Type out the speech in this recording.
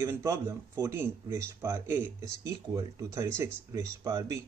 Given problem, 14 raised to power a is equal to 36 raised to power b.